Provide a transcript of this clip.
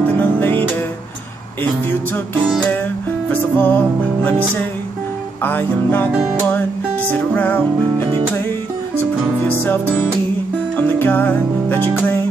Than a lady if you took it there. First of all, let me say, I am not the one to sit around and be played. So prove yourself to me. I'm the guy that you claim.